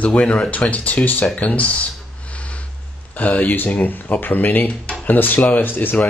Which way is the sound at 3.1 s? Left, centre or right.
Left.